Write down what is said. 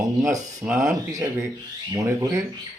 গঙ্গা স্নান হিসাবে মনে করে।